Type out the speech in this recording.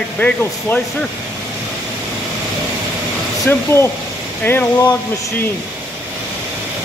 Bagel slicer. Simple analog machine.